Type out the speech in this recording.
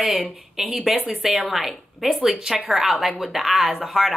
And he basically saying like, basically check her out, like with the eyes, the hard